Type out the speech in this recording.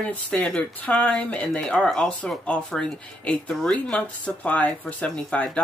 Standard Time, and they are also offering a 3-month supply for $75.